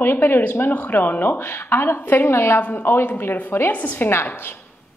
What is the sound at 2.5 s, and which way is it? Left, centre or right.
A woman's voice, left.